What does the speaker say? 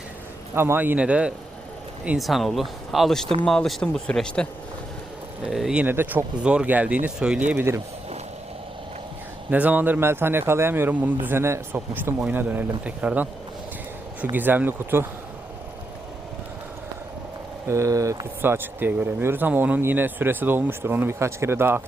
Ama yine de insanoğlu. Alıştım mı alıştım bu süreçte. Yine de çok zor geldiğini söyleyebilirim. Ne zamandır Meltan yakalayamıyorum. Bunu düzene sokmuştum. Oyuna dönelim tekrardan. Şu gizemli kutu tütsü açık diye göremiyoruz ama onun yine süresi dolmuştur. Onu birkaç kere daha.